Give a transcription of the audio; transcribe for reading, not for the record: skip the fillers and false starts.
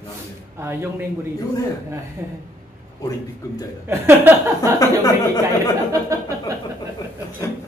あ、4年ぶり。 4年。オリンピックみたいな。 4年に1回。